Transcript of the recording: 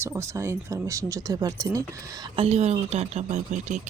ಹೊಸ ಇನ್ಫಾರ್ಮೇಷನ್ ಜೊತೆ ಬರ್ತೀನಿ. ಅಲ್ಲಿವರೆಗೂ tata, bye bye, take.